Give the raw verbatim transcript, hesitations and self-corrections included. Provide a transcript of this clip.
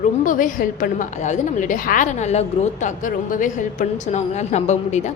ரொம்பவே ஹெல்ப் பண்ணுமா. அதாவது நம்மளுடைய ஹேரை நல்லா க்ரோத் ஆக்க ரொம்பவே ஹெல்ப் பண்ணுன்னு சொன்னால் உங்களால் நம்ப முடியுதா?